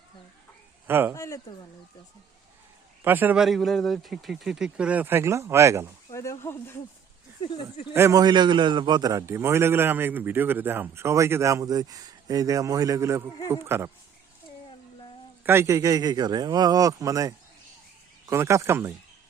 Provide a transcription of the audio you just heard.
হ্যাঁ। তাইলে তো ভালো হইতেছে। পাশের বাড়িগুলো যদি ঠিক ঠিক ঠিক ঠিক করে থাকলো, হয়ে গেল। ওই দেখো। এই মহিলাগুলো বদরাড্ডি মহিলাগুলো আমি একদিন ভিডিও করে দেখাম, সবাইকে দেখাম যে এই দেখা মহিলাগুলো খুব খারাপ, কাই কাই কাই কাই করে, ও ও মানে কোনো কাজ কাম নাই।